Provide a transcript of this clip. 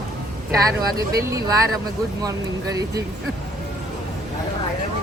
4 વાગે પહેલી વાર અમે ગુડ મોર્નિંગ કરી હતી.